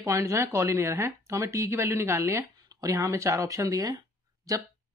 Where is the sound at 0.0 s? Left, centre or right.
Right.